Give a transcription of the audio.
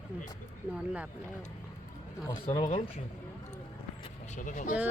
นอนหลับแล้ว Aslana bakalım şuna. Aşağıda kaldı. เอ